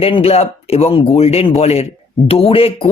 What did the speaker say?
Glove এবং golden বলের দৌড়ে।